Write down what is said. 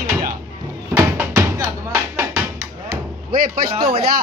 وے پشتو وڄا۔